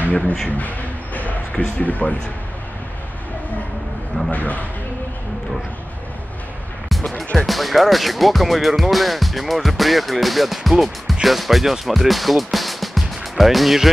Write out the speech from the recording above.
Нервничаем. Скрестили пальцы. На ногах тоже. Короче, Гока мы вернули, и мы уже приехали, ребят, в клуб. Сейчас пойдем смотреть клуб. А ниже.